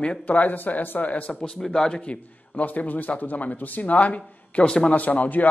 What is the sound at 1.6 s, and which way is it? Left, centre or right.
Speech, centre.